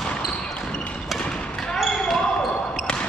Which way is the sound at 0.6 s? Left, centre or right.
Left.